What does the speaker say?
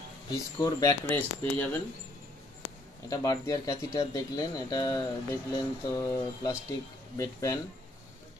ভিসকোর backrest পেয়ে যাবেন। এটা বার্দিয়ার ক্যাথিটার দেখলেন, এটা দেখলেন তো plastic bed pan.